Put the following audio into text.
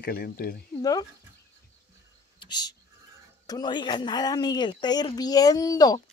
Caliente. ¿No? Shh. Tú no digas nada, Miguel. Está hirviendo.